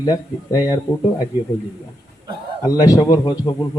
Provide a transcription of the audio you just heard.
এয়ারপোর্টও আজি হল। আল্লাহ সবর হজ কবুল।